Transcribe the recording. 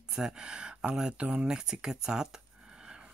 Ale to nechci kecat.